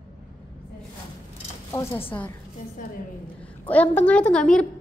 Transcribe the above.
Oh, sesar. Sesar yang ini. Kok yang tengah itu nggak mirip?